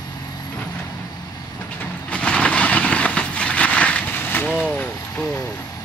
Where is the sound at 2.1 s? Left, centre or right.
Centre.